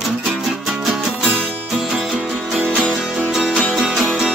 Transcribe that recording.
(no speech)